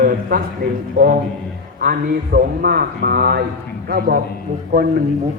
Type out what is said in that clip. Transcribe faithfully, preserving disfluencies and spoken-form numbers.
สักหนึ่งองค์อานิสงส์มากมาย ก็บอกบุคคลหนึ่งบุค